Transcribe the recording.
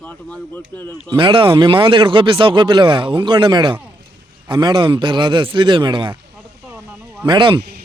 Madam మీ మామ దగ్గర కోపిస్తావా కోపిలేవా? ఇంకోండి మేడం. ఆ మేడం పేరు రాదే, శ్రీదేవి మేడమా? మేడం.